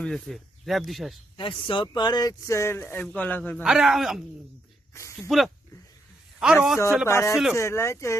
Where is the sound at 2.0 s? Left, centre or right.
Left.